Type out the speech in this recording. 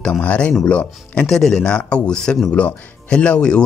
ተምሃራይ ንብሎ፣ እንተደለና ዕዉት ሰብ ንብሎ። ህላዊኡ።